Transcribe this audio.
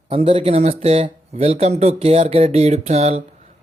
అందరికీ నమస్తే. Welcome to KRK Reddy YouTube channel.